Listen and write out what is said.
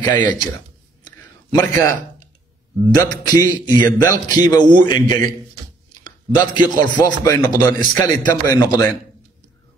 Ayaa jira. Marka dadkii iyo dalkiiba wuu engegay, dadkii qolfoof bay noqdeen, skeleton bay noqdeen.